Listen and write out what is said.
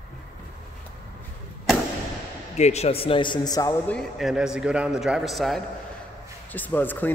Gate shuts nice and solidly, and as you go down the driver's side, just about as clean